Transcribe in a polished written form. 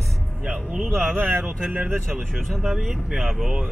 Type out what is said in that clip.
Ya Uludağ'da eğer otellerde çalışıyorsan tabii yetmiyor abi. O.